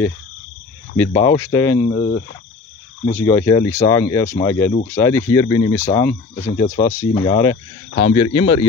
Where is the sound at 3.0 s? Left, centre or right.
Centre.